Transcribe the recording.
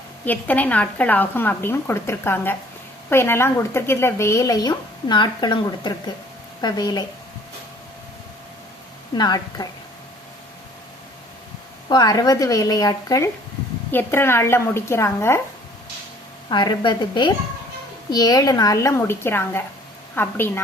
எத்தனை நாட்கள் ஆகும் அப்படின்னு கொடுத்துருக்காங்க. இப்போ என்னெல்லாம் கொடுத்துருக்கு? இதில் வேலையும் நாட்களும் கொடுத்துருக்கு. இப்போ வேலை, நாட்கள். இப்போ 60 வேலையாட்கள் எத்தனை நாளில் முடிக்கிறாங்க? 60 பேர் 7 நாளில் முடிக்கிறாங்க. அப்படின்னா.